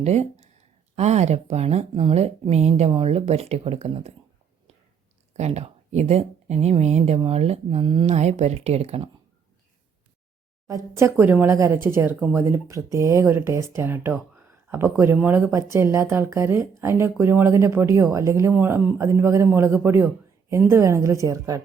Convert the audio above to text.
ആ അരപ്പാണ് നമ്മൾ മീനിന്റെ മുകളിൽ പുരട്ടി കൊടുക്കുന്നത്. കണ്ടോ, ഇത് ഇനി മീനിന്റെ മുകളിൽ നന്നായി പുരട്ടിയെടുക്കണം. പച്ച കുരുമുളക് അരച്ച് ചേർക്കുമ്പോൾ അതിന് പ്രത്യേക ഒരു ടേസ്റ്റാണ് കേട്ടോ. അപ്പോൾ കുരുമുളക് പച്ച ഇല്ലാത്ത ആൾക്കാർ അതിന്റെ കുരുമുളകിന്റെ പൊടിയോ അല്ലെങ്കിൽ അതിന് പകരം മുളക് പൊടിയോ എന്ത് വേണമെങ്കിലും ചേർക്കാം.